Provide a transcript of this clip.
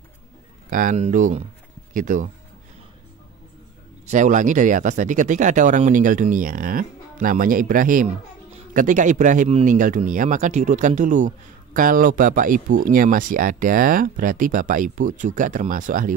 Kandung gitu. Saya ulangi dari atas tadi, ketika ada orang meninggal dunia, namanya Ibrahim. Ketika Ibrahim meninggal dunia, maka diurutkan dulu. Kalau bapak ibunya masih ada, berarti bapak ibu juga termasuk ahli.